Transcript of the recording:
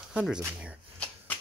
Hundreds of them here.